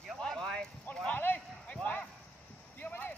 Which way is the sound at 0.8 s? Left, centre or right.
Left.